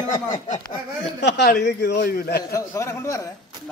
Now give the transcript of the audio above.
இதுக்கு ஓய்வு இல்லை. கொண்டு வரேன்.